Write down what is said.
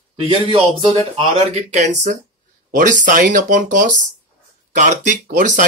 So here we observe that RR get cancelled. What is sine upon cos? Karthik, what is sine?